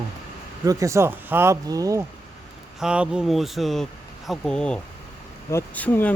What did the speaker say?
이렇게 해서 하부 모습하고 측면.